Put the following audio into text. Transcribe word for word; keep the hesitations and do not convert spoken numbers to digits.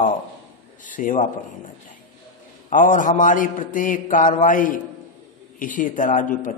सेवा पर होना चाहिए और हमारी प्रत्येक कार्रवाई इसी तराजू पर।